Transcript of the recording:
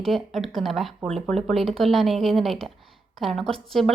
എടുക്കുന്നവ പൊള്ളി പൊള്ളി പൊള്ളിയിട്ട് തൊല്ലാനേ കഴിയുന്നുണ്ടായിട്ട. കാരണം കുറച്ച്.